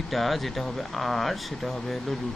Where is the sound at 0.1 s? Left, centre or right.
Centre.